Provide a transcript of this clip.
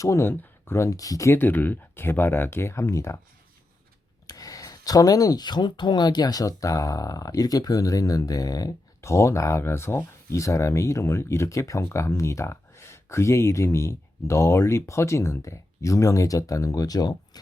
쏘는 그런 기계들을 개발하게 합니다. 처음에는 형통하게 하셨다 이렇게 표현을 했는데 더 나아가서 이 사람의 이름을 이렇게 평가합니다. 그의 이름이 널리 퍼지는데 유명해졌다는 거죠.